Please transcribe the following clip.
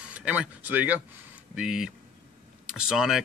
Anyway, so there you go. The Sonik